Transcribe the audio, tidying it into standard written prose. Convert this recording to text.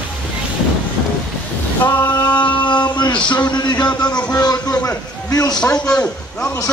Ammerzoden die gaat daar naar voren komen. Niels Hobo. De Ammerzoden.